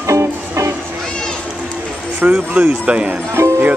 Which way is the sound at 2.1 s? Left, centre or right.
Right.